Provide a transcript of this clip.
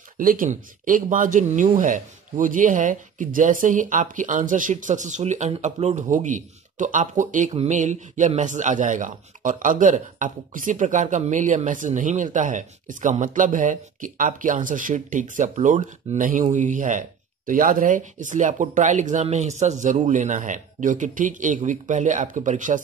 लेकिन एक बात जो न्यू है वो ये है कि जैसे ही आपकी answer sheet successfully upload होगी तो आपको एक मेल या मैसेज आ जाएगा, और अगर आपको किसी प्रकार का मेल या मैसेज नहीं मिलता है इसका मतलब है कि आपकी आंसर शीट ठीक से अपलोड नहीं हुई है। तो याद रहे, इसलिए आपको ट्रायल एग्जाम में हिस्सा जरूर लेना है, जो कि ठीक एक वीक पहले आपकी परीक्षा।